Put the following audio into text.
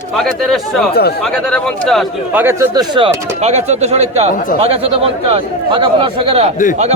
পাকা 1300, পাকা 1350, পাকা 1400, পাকা 1400 টাকা, পাকা 1450, পাকা 1500 টাকা, পাকা।